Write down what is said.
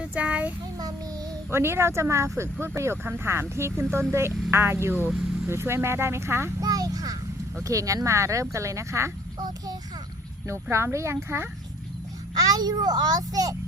ใจ Hi, Mommy. วันนี้เราจะมาฝึกพูดประโยคคำถามที่ขึ้นต้นด้วย are you หนูช่วยแม่ได้ไหมคะ ได้ค่ะ โอเค งั้นมาเริ่มกันเลยนะคะ โอเคค่ะ หนูพร้อมหรือยังคะ Are you all set?